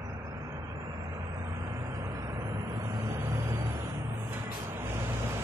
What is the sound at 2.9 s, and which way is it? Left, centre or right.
Vehicle, right.